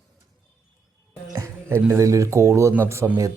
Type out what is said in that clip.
അതിന്റെ ഇടയിൽ ഒരു കോൾ വന്ന സമയത്ത്.